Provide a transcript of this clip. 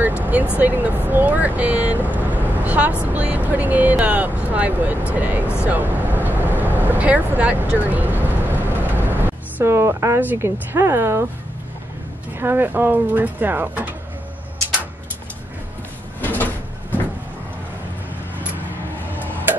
Insulating the floor and possibly putting in plywood today. So prepare for that journey. So as you can tell, I have it all ripped out.